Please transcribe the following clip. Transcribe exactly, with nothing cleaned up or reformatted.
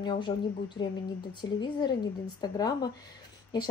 У меня уже не будет времени ни до телевизора, ни до Инстаграма. Я